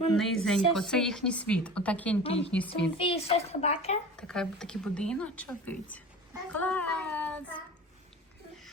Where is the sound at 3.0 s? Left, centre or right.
Centre.